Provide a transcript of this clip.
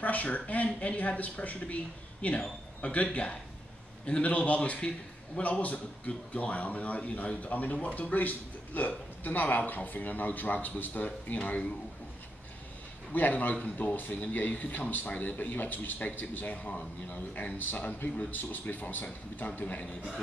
Pressure, and you had this pressure to be, you know, a good guy in the middle of all those people. Well, I wasn't a good guy. I mean, the reason, look, the no alcohol thing and no drugs was that, you know, we had an open door thing, and yeah, you could come and stay there, but you had to respect it was our home, you know, and people had sort of split up and said, we don't do that in here because